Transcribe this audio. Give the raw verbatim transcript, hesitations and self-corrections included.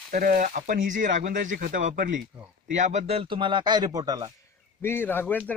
तर अ, आपण ही जी राघवेंद्रची खतं वापरली, हो. तर याबद्दल तुम्हाला काय रिपोर्ट आला? मी राघवेंद्र.